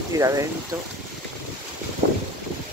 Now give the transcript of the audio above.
Tira vento.